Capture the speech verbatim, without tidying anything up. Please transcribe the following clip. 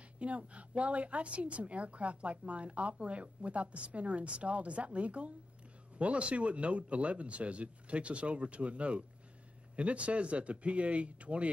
You know, Wally, I've seen some aircraft like mine operate without the spinner installed. Is that legal? Well, let's see what note eleven says. It takes us over to a note. And it says that the P A twenty-eight.